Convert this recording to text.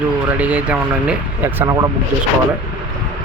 రెడీగా అయితే ఉండండి. ఎక్స్ అన్న కూడా బుక్ చేసుకోవాలి.